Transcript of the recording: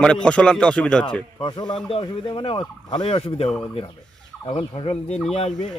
মানে ফসল আনতে অসুবিধা হচ্ছে। ফসল আনতে অসুবিধা মানে ভালোই অসুবিধা ওদের হবে। এখন ফসল যে নিয়ে আসবে।